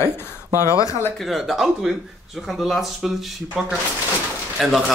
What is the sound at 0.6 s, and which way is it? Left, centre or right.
Speech, left.